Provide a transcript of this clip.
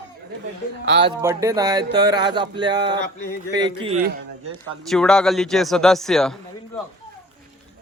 आज बर्थडे नाही तर आज आपल्या पैकी चिवडा गल्लीचे सदस्य.